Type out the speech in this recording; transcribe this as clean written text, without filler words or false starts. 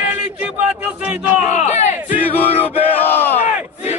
Ele te bateu sem dó. Segura o B.O.